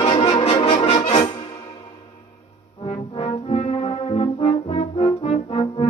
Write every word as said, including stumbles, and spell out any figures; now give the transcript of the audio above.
(no speech)